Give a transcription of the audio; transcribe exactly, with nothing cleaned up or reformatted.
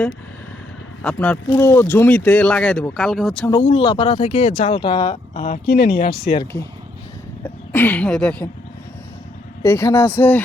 আপনার পুরো জমিতে লাগাই দেবো। কালকে হচ্ছে আমরা উল্লাপাড়া থেকে জালটা কিনে নিয়ে আসছি আর কি। এই দেখেন এইখানে আছে।